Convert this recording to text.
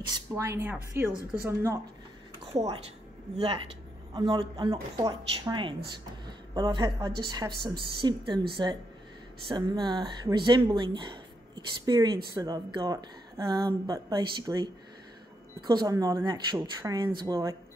Explain how it feels because I'm not quite that. I'm not quite trans, but I just have some symptoms that some resembling experience that I've got. But basically, because I'm not an actual trans, well, I